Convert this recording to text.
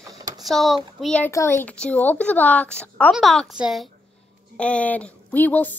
So we are going to open the box, unbox it, and we will